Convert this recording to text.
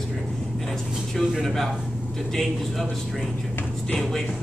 And I teach children about the dangers of a stranger. Stay away from